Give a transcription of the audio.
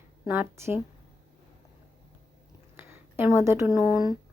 নাড়ছি। এর মধ্যে একটু নুন।